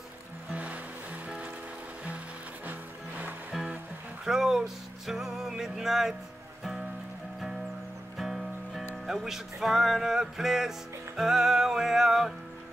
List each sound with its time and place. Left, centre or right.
0.5 s music: right
2.6 s music: right
4.2 s music: centre
8.2 s music: centre